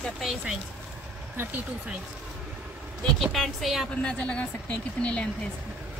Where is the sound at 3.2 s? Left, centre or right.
Centre.